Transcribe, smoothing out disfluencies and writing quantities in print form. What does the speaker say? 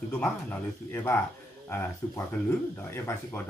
သုဒိၣ်မးနီၤ လၢသုအဲၣ်ဘၣ်သုပှၤကလုာ် ဒီးအဲၣ်ဘၣ်စ့ၢ်ကီး